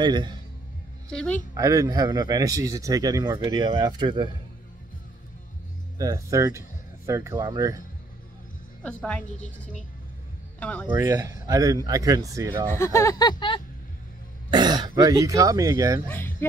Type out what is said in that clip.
Made it. Did we? I didn't have enough energy to take any more video after the third kilometer. I was behind you. Did you see me? I went like Were you? I couldn't see it all. But you caught me again.